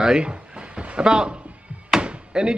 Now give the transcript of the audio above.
About any.